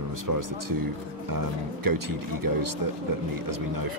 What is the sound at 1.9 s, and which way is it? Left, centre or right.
Speech, right.